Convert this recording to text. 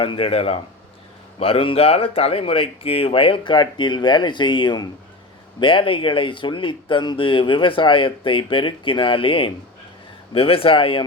வாழ்ந்திடலாம். வருங்கால தலைமுறைக்கு வயல்காட்டில் வேலை செய்யும் வேலைகளை சொல்லித்தந்து விவசாயத்தை பெருக்கினாலே விவசாயம்.